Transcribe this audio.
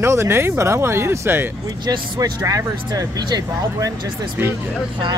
Know the name, but I want you to say it. We just switched drivers to BJ Baldwin just this week.